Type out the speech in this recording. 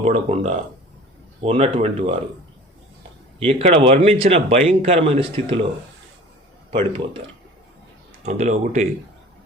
లోబడకుండా ఉన్నటువంటి వారు ఇక్కడ వర్ణించిన భయంకరమైన స్థితిలో పడిపోతారు. అందులో ఒకటి.